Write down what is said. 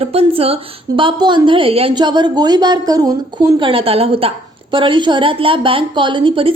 सरपंच बापू आंधळे यांच्यावर गोळीबार करून खून करण्यात आला होता. परळी शहरातल्या बँक कॉलनी.